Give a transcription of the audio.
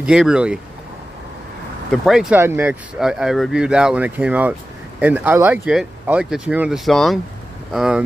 Gabriely. The Brightside mix, I reviewed that when it came out, and I liked it. I liked the tune of the song.